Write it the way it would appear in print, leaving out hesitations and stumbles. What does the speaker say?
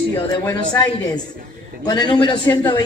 De Buenos Aires, con el número 120.